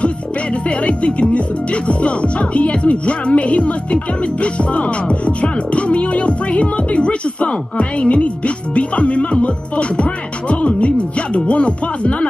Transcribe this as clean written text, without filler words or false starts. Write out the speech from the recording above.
Pussy fat as hell, they thinking it's a dick or something. He asked me where I'm at, he must think I'm his bitch or something. Trying to put me on your friend, he must be rich or something. I ain't in these bitches beef, I'm in my motherfucking prime. Told him leave me out the one no parts, and I'm not.